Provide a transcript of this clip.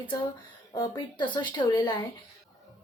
पीठ तसंच ठेवलेलं आहे.